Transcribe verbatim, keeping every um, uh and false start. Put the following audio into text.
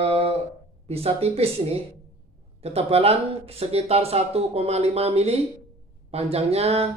Bisa tipis ini. Ketebalan sekitar satu koma lima mili, panjangnya.